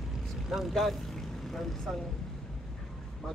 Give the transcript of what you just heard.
Ng God ng isang.